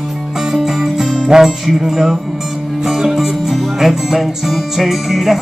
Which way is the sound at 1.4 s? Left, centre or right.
Centre.